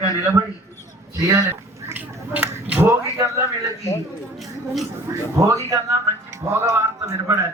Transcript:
నిలబడి చేయాలి. భోగి కల్లా వీళ్ళకి భోగి కన్నా మంచి భోగ వార్త వినపడాలి.